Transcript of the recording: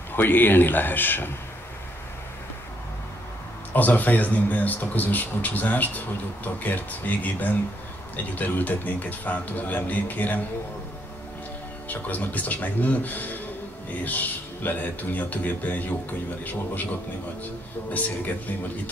Hogy élni lehessen. Azzal fejeznénk be ezt a közös búcsúzást, hogy ott a kert végében együtt elültetnénk egy fát az ő emlékére, és akkor az majd biztos megnő, és le lehet ülni a tövében egy jó könyvvel és olvasgatni, vagy beszélgetni, vagy.